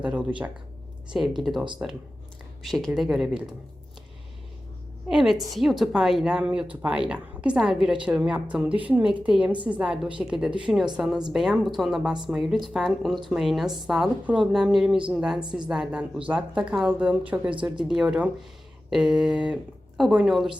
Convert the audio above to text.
Olacak sevgili dostlarım. Bu şekilde görebildim. Evet, YouTube ailem, YouTube ailem. Güzel bir açılım yaptığımı düşünmekteyim. Sizler de o şekilde düşünüyorsanız beğen butonuna basmayı lütfen unutmayınız. Sağlık problemlerim yüzünden sizlerden uzakta kaldım. Çok özür diliyorum. Abone olursanız